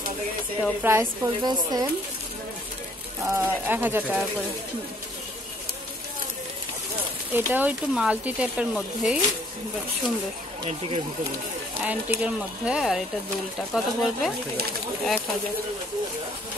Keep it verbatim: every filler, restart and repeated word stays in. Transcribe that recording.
তো প্রাইস পড়বে সেম এক হাজার টাকা করে। এটাও একটু মাল্টি টাইপের মধ্যেই, বাট সুন্দর, অ্যান্টিকের ভিতরে, অ্যান্টিকের মধ্যে। আর এটা দুলটা কত পড়বে? এক হাজার।